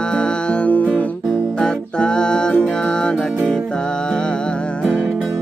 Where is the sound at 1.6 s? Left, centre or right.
Centre.